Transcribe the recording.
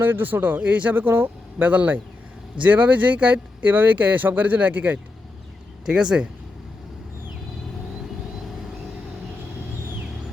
একটু ছোটো, এই হিসাবে কোনো ভেজাল নাই। যেভাবে যেই কাইট এভাবেই সব গাড়ির জন্য একই কাইট, ঠিক আছে।